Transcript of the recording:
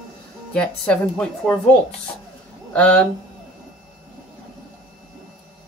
Get 7.4 volts.